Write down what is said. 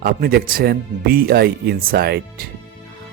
আপনি দেখছেন বিআই ইনসাইট।